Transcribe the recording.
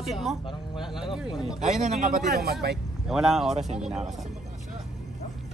Kapatid mo? Ayaw na ng kapatid mo magbike. Eh, wala kang oras, hindi nakakasama.